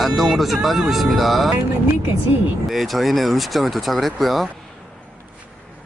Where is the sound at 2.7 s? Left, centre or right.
Centre.